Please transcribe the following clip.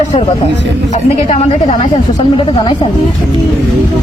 কথা। আপনি কি এটা আমাদেরকে জানাইছেন? সোশ্যাল মিডিয়াতে জানাইছেন?